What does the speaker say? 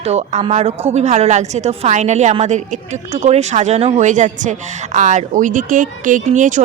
তো আমারও খুবই ভালো লাগছে। তো ফাইনালি আমাদের একটু একটু করে সাজানো হয়ে যাচ্ছে। আর ওইদিকে কেক নিয়ে চলে।